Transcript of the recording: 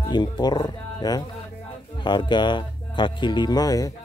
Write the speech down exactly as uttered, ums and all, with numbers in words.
Impor ya, harga kaki lima ya.